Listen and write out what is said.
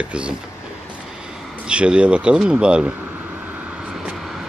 Kızım. Dışarıya bakalım mı Barbie?